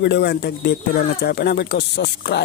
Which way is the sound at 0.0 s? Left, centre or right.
Left.